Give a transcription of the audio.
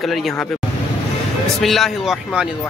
Colour यहाँ पे। बिस्मिल्लाहिर्रहमानिर्रहीम।